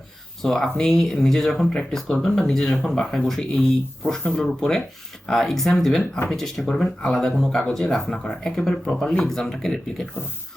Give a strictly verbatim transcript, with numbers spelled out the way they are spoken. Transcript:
So আপনি নিজে যখন প্র্যাকটিস করবেন বা নিজে যখন বাসায় বসে এই প্রশ্নগুলোর উপরে এক্সাম দিবেন, আপনি চেষ্টা করবেন আলাদা কোনো কাগজে রাফ না করার, একেবারে প্রপারলি এক্সামটাকে রেপ্লিকেট করুন।